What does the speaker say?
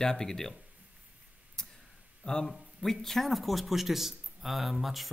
That big a deal. We can, of course, push this much